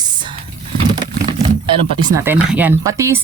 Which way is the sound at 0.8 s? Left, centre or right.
Centre.